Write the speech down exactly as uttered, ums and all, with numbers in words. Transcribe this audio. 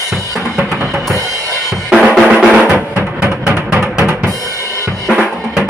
(no speech)